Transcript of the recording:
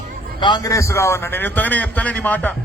కాంగ్రెస్ కావన్నా. నేను ఎంతగానే చెప్తానే నీ మాట.